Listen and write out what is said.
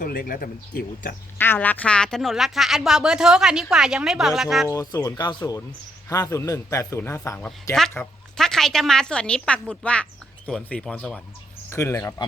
ต้นเล็กแล้วแต่มันจิ๋วจัด อ้าวราคาถนนราคาอันบอกเบอร์โทรกันดีกว่ายังไม่บอกราคา 090 501 8053ครับแจ็คครับ ถ้าใครจะมาส่วนนี้ปักหมุดว่า สวนสีพรสวรรค์ขึ้นเลยครับ.